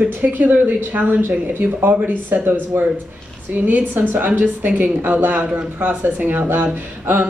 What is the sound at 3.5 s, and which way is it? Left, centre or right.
Speech, right.